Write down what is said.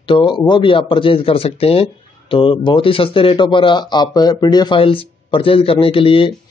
तो वो भी आप परचेज कर सकते हैं। तो बहुत ही सस्ते रेटों पर आप PDF files purchase करने के लिए।